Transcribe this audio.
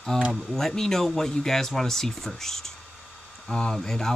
Let me know what you guys want to see first. And I